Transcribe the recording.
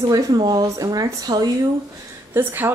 Away from walls, and when I tell you this couch